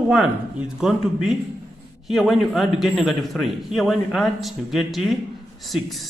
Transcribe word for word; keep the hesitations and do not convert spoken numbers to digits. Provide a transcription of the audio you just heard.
one is going to be here when you add, you get negative three. Here when you add, you get six.